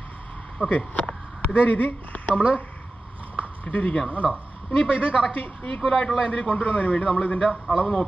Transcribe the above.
Okay, ഇതേ രീതി നമ്മൾ കിട്ടിയിരിക്കുകയാണ് കണ്ടോ. ഇനിയിപ്പോൾ ഇത് കറക്റ്റ് ഈക്വൽ ആയിട്ടുള്ള എന്തെങ്കിലും കൊണ്ടുവരുന്നതിന് വേണ്ടി നമ്മൾ ഇതിന്റെ അളവ്.